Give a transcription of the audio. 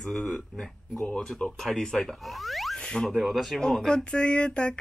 ね、こうちょっと返り咲いたから。なので私もね、お骨豊。